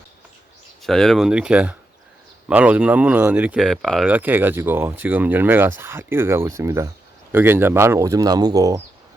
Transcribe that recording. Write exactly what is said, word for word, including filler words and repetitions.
자, 여러분, 이렇게 말오줌나무는 이렇게 빨갛게 해가지고 지금 열매가 싹 익어가고 있습니다. 여기 이제 말오줌나무고.